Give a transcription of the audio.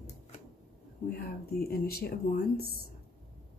We have the Initiate of Wands.